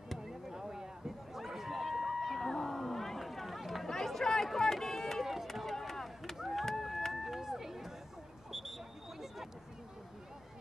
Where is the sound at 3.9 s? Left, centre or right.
Centre.